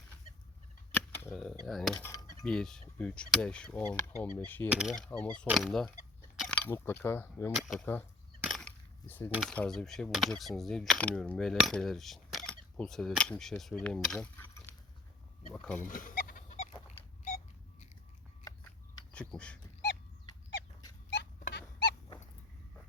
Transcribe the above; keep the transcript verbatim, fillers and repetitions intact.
Ee, yani bir, üç, beş, on, on beş, yirmi ama sonunda mutlaka ve mutlaka istediğiniz tarzda bir şey bulacaksınız diye düşünüyorum. V L P'ler için. Pulseler için bir şey söyleyemeyeceğim. Bakalım. Çıkmış.